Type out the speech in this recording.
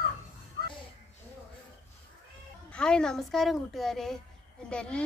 Hi, നമസ്കാരം കൂട്ടുകാരെ. എന്റെ